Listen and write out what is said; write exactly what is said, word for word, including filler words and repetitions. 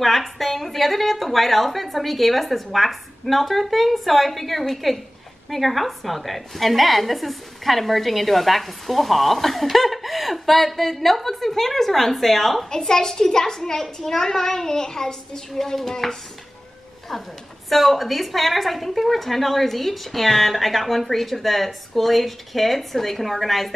Wax things. The other day at the White Elephant, somebody gave us this wax melter thing, so I figured we could make our house smell good. And then this is kind of merging into a back to school haul, but the notebooks and planners were on sale. It says two thousand nineteen on mine, and it has this really nice cover. So these planners, I think they were ten dollars each, and I got one for each of the school-aged kids so they can organize